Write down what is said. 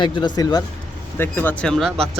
একজোড়া সিলভার দেখতে পাচ্ছি আমরা বাচ্চা।